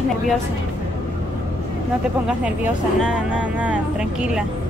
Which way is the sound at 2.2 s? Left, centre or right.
Centre.